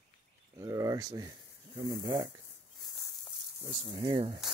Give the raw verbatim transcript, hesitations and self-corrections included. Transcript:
They're actually coming back. This one here.